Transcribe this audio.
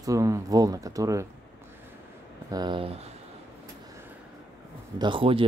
Волны, которые доходят.